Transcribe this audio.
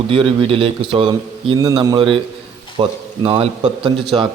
പുതിയൊരു വീഡിയോയിലേക്ക് സ്വാഗതം. ഇന്ന് നമ്മളൊരു 45 ചാക്ക്.